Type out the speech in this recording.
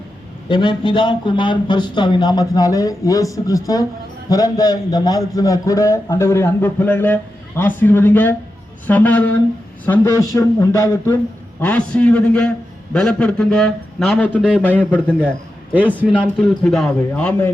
ஆமென். பிதா, குமாரன், பரிசுத்தாவியின் நாமத்தினாலே இயேசு கிறிஸ்து பிறந்த இந்த மாதத்துல கூட ஆண்டவரே அன்பு பிள்ளைகளை ஆசீர்வதிங்க. சமாதானம், சந்தோஷம் உண்டாகட்டும். ஆசீர்வதிங்க, பலப்படுத்துங்க, நாமத்துடைய மகிமைப்படுத்துங்க. இயேசு நாமத்தில் பிதாவே, ஆமென்.